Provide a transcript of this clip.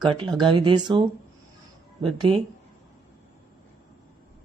Cut લગાવી દઈશું બધી.